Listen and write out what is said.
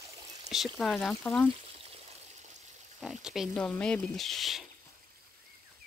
Işıklardan falan belki belli olmayabilir.